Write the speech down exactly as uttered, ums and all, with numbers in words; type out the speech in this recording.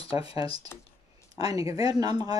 Osterfest. Einige werden anreisen.